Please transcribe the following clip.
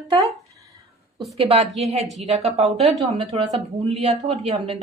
है। उसके बाद ये है जीरा का पाउडर जो हमने थोड़ा सा भून लिया था और ये हमने।